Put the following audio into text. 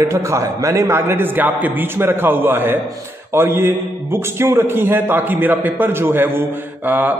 रखा है। मैंने मैग्नेट इस गैप के बीच में रखा हुआ है और ये बुक्स क्यों रखी हैं? ताकि मेरा पेपर जो है वो